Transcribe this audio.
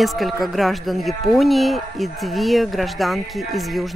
Несколько граждан Японии и две гражданки из Южной.